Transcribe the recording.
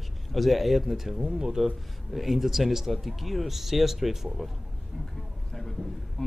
Also er eiert nicht herum oder ändert seine Strategie, er ist sehr straightforward. Okay, sehr gut.